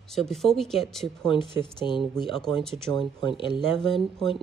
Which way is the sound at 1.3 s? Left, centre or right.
Centre.